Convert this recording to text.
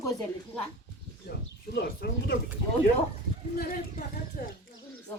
Güzeldi lan. Ya sularsan bu da güzel. Yok yok. Bunlara hep bakacağım. Yok.